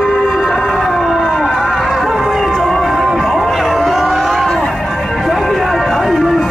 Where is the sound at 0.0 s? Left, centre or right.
Centre.